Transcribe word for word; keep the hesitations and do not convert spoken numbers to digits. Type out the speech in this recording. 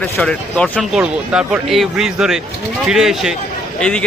দর্শন করব, তারপর এই ব্রিজ ধরে ফিরে এসে এইদিকে।